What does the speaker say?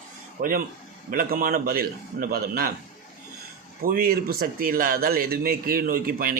கொஞ்சம் விளக்கமான பதில் என்ன பார்த்தோம்னா, புவி ஈர்ப்பு சக்தி இல்லாததால் எதுவுமே கீழ் நோக்கி பயணி.